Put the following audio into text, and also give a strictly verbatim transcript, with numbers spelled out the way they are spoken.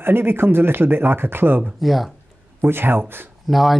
And it becomes a little bit like a club. Yeah. Which helps. Now I